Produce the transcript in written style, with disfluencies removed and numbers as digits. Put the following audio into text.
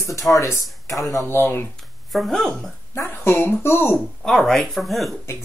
The TARDIS. Got it on loan. From whom? Not whom, who? All right, from who?